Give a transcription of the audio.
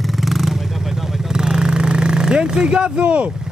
Dawaj, dawaj, dawaj, dawaj. Więcej gazu!